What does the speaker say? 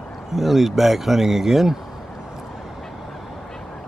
Well, he's back hunting again.